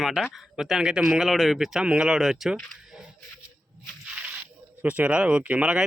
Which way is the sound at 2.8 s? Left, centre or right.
Centre.